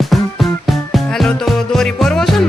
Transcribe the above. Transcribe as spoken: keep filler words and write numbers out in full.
હાલો, તો દોરી પોરવો છો ને?